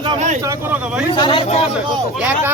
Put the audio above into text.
এক।